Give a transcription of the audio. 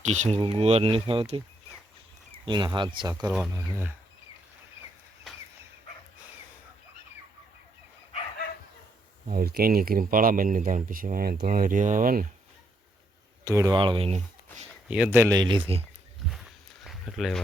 કિશન ગુવાર નથી આવતી, એના હાદસા કરવાના છે. હવે કઈ નીકળી પાળા બંધ લીધા, પછી અહીંયા ધોરી આવે ને ધૂળ વાળવાની એ લઈ લીધી એટલે.